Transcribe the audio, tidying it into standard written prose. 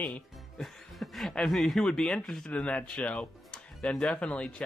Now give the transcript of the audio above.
Me, and you would be interested in that show, then definitely check.